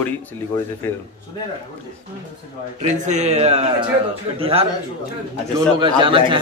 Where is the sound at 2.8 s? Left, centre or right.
Right.